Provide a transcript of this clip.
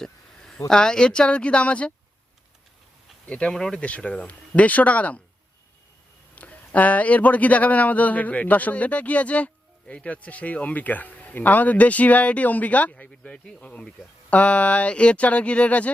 এর চারার কি দাম আছে? এটা মোটামুটি 150 টাকা দাম। 150 টাকা দাম। এরপরে কি দেখাবেন আমাদের দর্শকদের? এটা কি আছে? এইটা হচ্ছে সেই অম্বিকা, আমাদের দেশি variety Ambika, hybrid variety Ambika. এর চারার কি রেট আছে?